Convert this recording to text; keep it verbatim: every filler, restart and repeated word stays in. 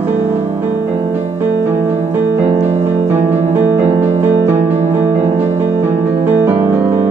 (no speech)